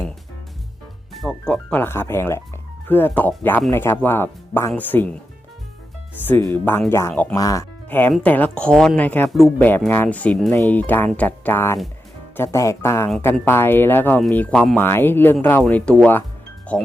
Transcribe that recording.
ก็ราคาแพงแหละ เพื่อตอกย้ำนะครับว่าบางสิ่ง สื่อบางอย่างออกมา แถมแต่ละค้อนนะครับ รูปแบบงานศิลป์ในการจัดจาน จะแตกต่างกันไปแล้วก็มีความหมายเรื่องเล่าในตัวของ